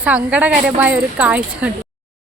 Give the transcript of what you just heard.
സങ്കടകരമായ ഒരു കാഴ്ച കണ്ടു.